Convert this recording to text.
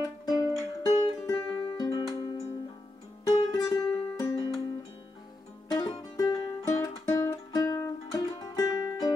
(no speech)